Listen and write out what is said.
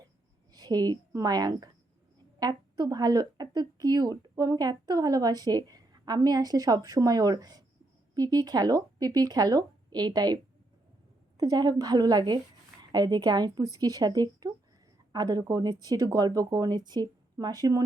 সেই মায়াঙ্ক। এত ভালো, এত কিউট, ও আমাকে এত ভালোবাসে। আমি আসলে সব সময় ওর পিপি খেলো, পিপি খেলো, এই টাইপ। তো যাই হোক, ভালো লাগে। আর এদিকে আমি পুচকির সাথে একটু আদর করে নিচ্ছি, একটু গল্প করে নিচ্ছি। মাসিমণি।